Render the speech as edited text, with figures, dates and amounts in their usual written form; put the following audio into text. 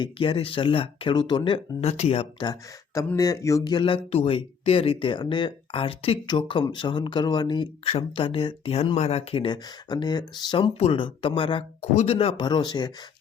ક્યારેય સલાહ ખેડૂતોને નથી આપતા. તમને યોગ્ય લાગતું હોય તે રીતે અને આર્થિક જોખમ સહન કરવાની ક્ષમતાને ધ્યાનમાં રાખીને અને સંપૂર્ણ તમારા ખુદના ભરોસે.